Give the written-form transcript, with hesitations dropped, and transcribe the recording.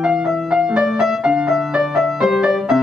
(no speech)